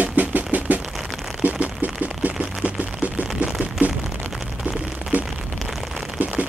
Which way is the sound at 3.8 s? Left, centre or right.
Right.